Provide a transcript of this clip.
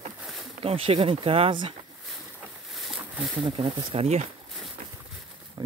Estamos chegando em casa. Voltando aqui na pescaria.